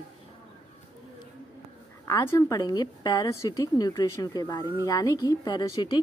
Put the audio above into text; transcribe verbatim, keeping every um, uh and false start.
आज हम पढ़ेंगे पैरासिटिक न्यूट्रिशन के बारे में, यानी कि पैरासिटिक।